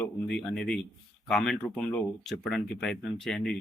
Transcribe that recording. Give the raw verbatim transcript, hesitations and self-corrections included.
ఉంది అనేది కామెంట్ రూపంలో చెప్పడానికి ప్రయత్నం చేయండి.